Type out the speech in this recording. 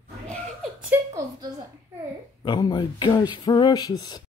It tickles, doesn't hurt. Oh my gosh, ferocious.